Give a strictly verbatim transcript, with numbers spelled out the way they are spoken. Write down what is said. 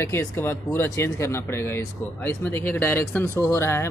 देखिए इसके बाद पूरा चेंज करना पड़ेगा इसको। इसमें देखिए एक डायरेक्शन शो हो रहा है।